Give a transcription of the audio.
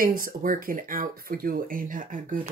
Things working out for you in a good.